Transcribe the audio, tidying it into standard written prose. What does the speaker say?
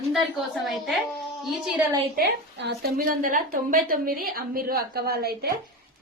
అందరి కోసం అయితే ఈ చీరలు అయితే 999 అమ్మిర్రు అక్క వాళ్ళైతే.